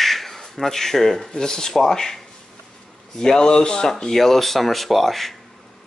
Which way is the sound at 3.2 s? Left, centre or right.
Centre.